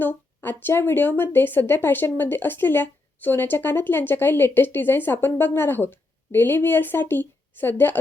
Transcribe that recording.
आजच्या व्हिडिओमध्ये सध्या फॅशनमध्ये असलेल्या सोन्याच्या कानातल्यांच्या काही लेटेस्ट डिझाईन्स आपण बघणार आहोत. डेली वेअरसाठी सध्या.